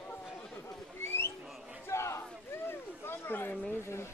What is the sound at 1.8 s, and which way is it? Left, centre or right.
Battle cry, left.